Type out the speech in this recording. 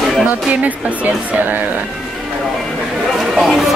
No tienes paciencia, la verdad.